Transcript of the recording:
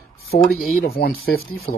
48 of 150 for the